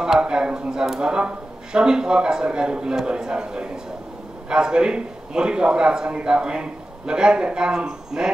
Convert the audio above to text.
कार्यक्रम सञ्चालन गर्न सबै तहका सरकारी वकिललाई परिचालन गरिनेछ। खास गरी मुलुकी अपराध संहिता ऐन लगायतका कानुन नयाँ।